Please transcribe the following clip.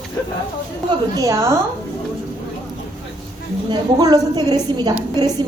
뽑아볼게요. 네, 그걸로 선택을 했습니다. 그랬습니다.